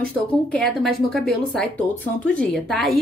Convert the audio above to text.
Estou com queda, mas meu cabelo sai todo santo dia, tá? E